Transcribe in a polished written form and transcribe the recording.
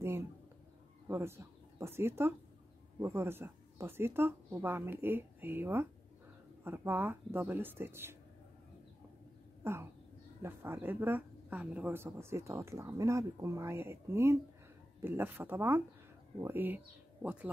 بعدين غرزة بسيطة وغرزة بسيطة، وبعمل إيه؟ أيوه 4 double stitch اهو. لفة على الإبرة، اعمل غرزة بسيطة واطلع منها، بيكون معايا 2 باللفة طبعا، وإيه واطلع.